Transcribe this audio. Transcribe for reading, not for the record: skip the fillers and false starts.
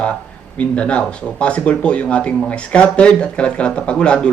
Mindanao. So possible po yung ating mga scattered at kalat-kalat na pag-ulan.